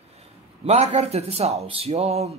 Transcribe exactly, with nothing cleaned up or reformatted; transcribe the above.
مع كارت تسع عصيان.